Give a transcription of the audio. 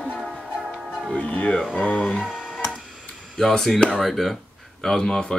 But yeah, y'all seen that right there. That was motherfucking.